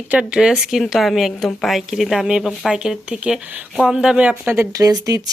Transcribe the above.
একটা ড্রেস কিন্তু আমি একদম পাইকারি দামে এবং পাইকারির থেকে কম দামে আপনাদের ড্রেস দিচ্ছি।